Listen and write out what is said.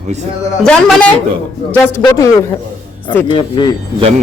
যান মানে just go to your seat. আপনি যান।